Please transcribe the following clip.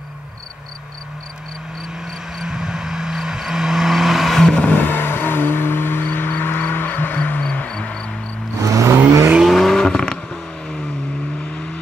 (no speech)